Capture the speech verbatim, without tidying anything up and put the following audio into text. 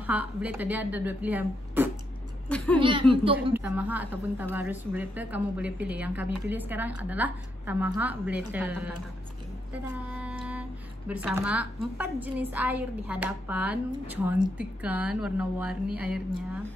Blatter, dia ada dua pilihan. Ini untuk Tamaha ataupun Tabarus Blatter, kamu boleh pilih. Yang kami pilih sekarang adalah Tamaha Blatter. Tada! Bersama empat jenis air di hadapan. Cantik kan warna-warni airnya.